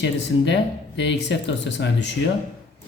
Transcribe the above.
İçerisinde DXF dosyasına düşüyor.